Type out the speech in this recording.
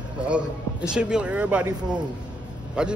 Probably. It should be on everybody's phone. I just